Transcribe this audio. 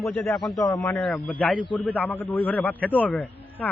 বলছে যে এখন তো মানে যাই করবে তো আমাকে তো ওই ঘরের ভাত খেতে হবে। হ্যাঁ।